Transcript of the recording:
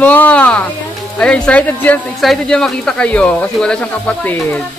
Mo! Ay, excited siya makita kayo kasi wala siyang kapatid.